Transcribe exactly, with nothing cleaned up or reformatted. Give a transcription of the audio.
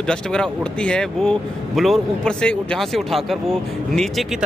Dust वगैरह उड़ती है वो ब्लोअर ऊपर से जहाँ से उठाकर वो नीचे की तरफ।